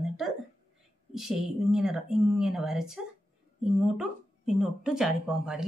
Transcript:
എന്നിട്ട് ഇങ്ങനെ വരച്ച് ഇങ്ങോട്ടും പിന്നെ ഒട്ടും ചാടിപ്പോകാൻ പാടില്ല.